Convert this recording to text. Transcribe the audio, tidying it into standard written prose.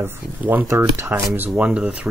1/3 times 1 to the 3